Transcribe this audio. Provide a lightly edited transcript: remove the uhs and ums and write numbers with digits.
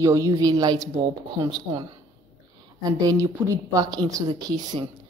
Your UV light bulb comes on, and then you put it back into the casing.